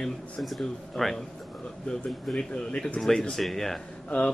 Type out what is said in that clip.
Sensitive, Right. The latency. Latency, yeah.